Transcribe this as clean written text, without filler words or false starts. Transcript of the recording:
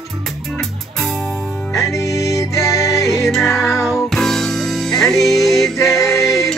Any day now, any day.